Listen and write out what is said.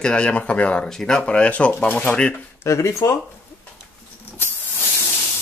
Que ya hayamos cambiado la resina. Para eso vamos a abrir el grifo.